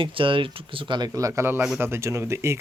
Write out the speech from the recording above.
যারা একটু কিছু কালার লাগবে তাদের জন্য কিন্তু এই।